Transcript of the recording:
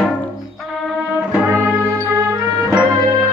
(no speech)